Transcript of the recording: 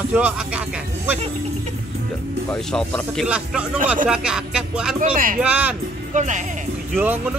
Aja akeh-akeh. Wis. Kok iso pergi Sekilas tok no aja akeh-akeh bukan kelebihan. Kok nek? Iya ngono.